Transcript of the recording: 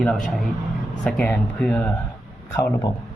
เราใช้สแกนเพื่อเข้าระบบ